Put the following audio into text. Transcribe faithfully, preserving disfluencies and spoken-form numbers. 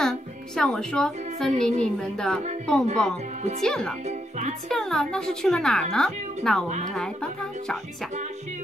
向我说，森林里面的蹦蹦不见了，不见了，那是去了哪儿呢？那我们来帮他找一下。